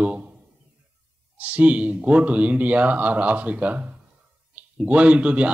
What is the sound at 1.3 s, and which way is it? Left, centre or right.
Speech, centre.